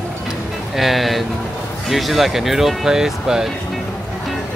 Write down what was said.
And usually like a noodle place, but